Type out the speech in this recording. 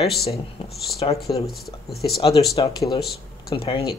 Comparison of Starkiller with his other Starkillers, comparing it